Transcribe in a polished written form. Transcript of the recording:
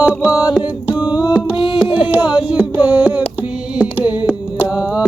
আবার তুমি আসবে ফিরে।